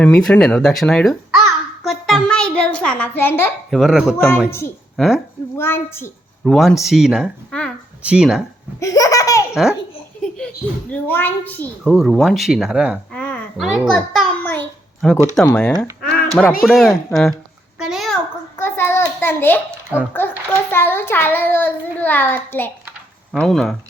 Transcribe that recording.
మీ friend ఏనా దక్షిణాయుడు? కొత్త అమ్మాయి తెలుసా నా ఫ్రెండ్? ఎవర్రా కొత్త అమ్మాయి? ఆ? రువాన్చి. రువాన్ సీనా? చీనా? ఆ? రువాన్చి. ఓ, రువాన్షీనారా? ఆమె కొత్త అమ్మాయి. ఆమె కొత్త అమ్మాయా? మరి అప్పుడే ఆ. కానీ ఒక్కొక్కసారి వస్తుంది, ఒక్కొక్కసారి చాలా రోజులు రావట్లే. అవునా?